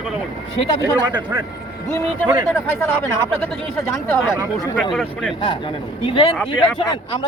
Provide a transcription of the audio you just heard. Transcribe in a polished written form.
সেটা বিষয় না। 2 মিনিটের মধ্যে তো এটা ফাইসালা হবে না, আপনাকে তো জিনিসটা জানতে হবে আগে। হ্যাঁ, ইভেন শোনেন, আমরা।